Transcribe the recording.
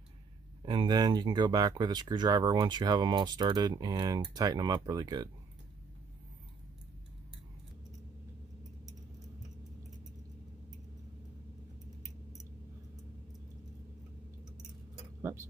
And then you can go back with a screwdriver once you have them all started and tighten them up really good. Whoops.